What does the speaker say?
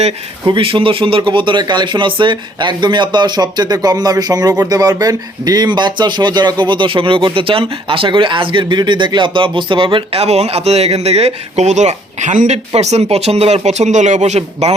খুবই সুন্দর সুন্দর কবুতরের কালেকশন আছে, একদমই আপনারা সবচেয়ে কম দামে সংগ্রহ করতে পারবেন। ডিম বাচ্চা সহ যারা কবুতর সংগ্রহ করতে চান, আশা করি আজকের ভিডিওটি দেখলে আপনারা বুঝতে পারবেন এবং আপনাদের এখান থেকে কবুতর 100% পছন্দ আর পছন্দ হলে অবশ্যই।